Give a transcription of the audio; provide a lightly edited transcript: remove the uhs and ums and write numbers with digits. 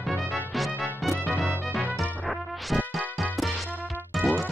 (no speech)